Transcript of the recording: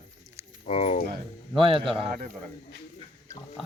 ও। 9 ধরা।